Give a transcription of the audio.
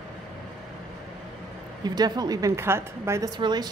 You've definitely been cut by this relationship.